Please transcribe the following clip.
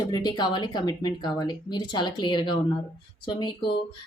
Stability కావాలి, commitment కావాలి. మీరు చాలా క్లియర్గా ఉన్నారు. సో మీకు